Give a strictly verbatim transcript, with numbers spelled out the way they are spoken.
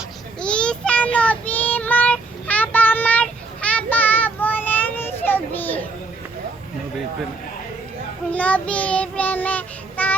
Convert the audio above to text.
ঈসা নবী মার হাবা মার হাবা বলেন ছবি। নবীর প্রেমে। নবীর প্রেমে।